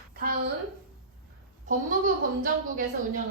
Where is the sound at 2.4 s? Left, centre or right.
Right.